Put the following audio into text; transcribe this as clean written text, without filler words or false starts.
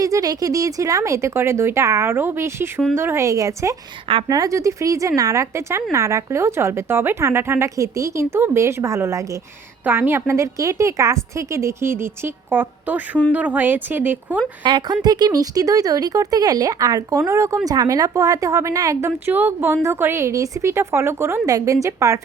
ফ্রিজে রেখে দিয়েছিলাম, এতে করে দইটা আরও বেশি সুন্দর হয়ে গেছে। আপনারা যদি ফ্রিজে না রাখতে চান, না রাখলেও চলবে, তবে ঠান্ডা ঠান্ডা খেতেই কিন্তু বেশ ভালো লাগে। তো আমি আপনাদের কেটে কাছ থেকে দেখিয়ে দিচ্ছি কত সুন্দর হয়েছে দেখুন। এখন থেকে মিষ্টি দই তৈরি করতে গেলে আর কোনো রকম ঝামেলা পোহাতে হবে না, একদম চোখ বন্ধ করে এই রেসিপিটা ফলো করুন, দেখবেন যে পারফেক্ট।